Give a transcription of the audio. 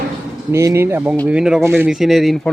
নিয়ে নিন এবং বিভিন্ন রকমের মেশিনের।